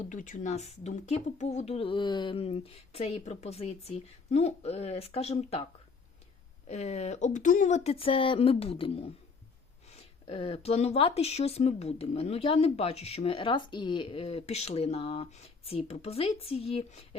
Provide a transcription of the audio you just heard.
Будуть у нас думки по поводу цієї пропозиції. Ну, скажімо так, обдумувати це ми будемо. Планувати щось ми будемо. Ну, я не бачу, що ми раз і пішли на ці пропозиції.